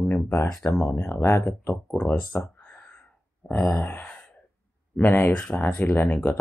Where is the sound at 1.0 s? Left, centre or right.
Left.